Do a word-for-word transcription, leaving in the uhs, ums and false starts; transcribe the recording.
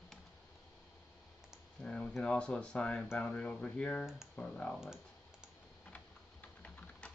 And we can also assign a boundary over here for the outlet.